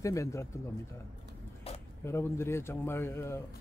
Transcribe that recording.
때 만들었던 겁니다. 여러분들이 정말.